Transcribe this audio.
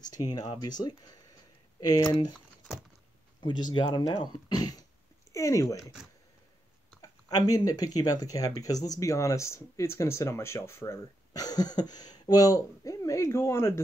Obviously, and we just got them now. Anyway, I'm being nitpicky about the cab because, let's be honest, it's going to sit on my shelf forever. Well, it may go on a